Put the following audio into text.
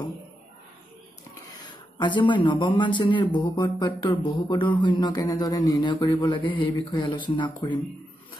আজি মই নৱমমান শ্ৰেণীৰ বহুপদ পাঠটোৰ বহুপদৰ শূন্য কেনেদৰে নিৰ্ণয় কৰিব লাগে সেই বিষয়ে আলোচনা কৰিম।